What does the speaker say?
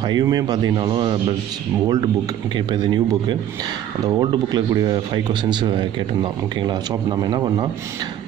ஃபைவுமே பார்த்தீங்கன்னாலும் old book. Okay, இப்போ இது new book. அந்த ஓல்டு புக்கில் கூடிய 5 கொஸ்டின்ஸ் கேட்டிருந்தோம். ஓகேங்களா? ஸோ அப்போ நம்ம என்ன பண்ணோம்?